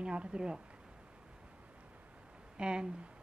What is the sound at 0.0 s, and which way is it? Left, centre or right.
Speech, right.